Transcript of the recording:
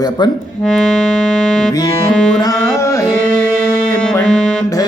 आपण. विठुराये.